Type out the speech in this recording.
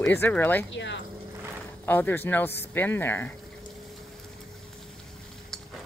Is it really? Yeah. Oh, there's no spin there.